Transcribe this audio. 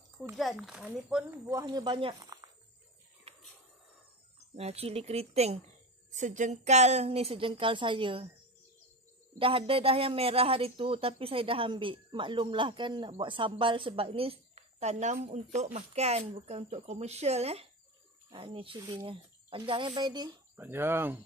Hujan. Ha, ni pun buahnya banyak. Nah, cili keriting. Sejengkal ni, sejengkal saya. Dah ada dah yang merah hari tu, tapi saya dah ambil. Maklumlah kan nak buat sambal sebab ni tanam untuk makan, bukan untuk komersial eh. Ha, ni cilinya. Panjang ya, Bang Edi? Panjang.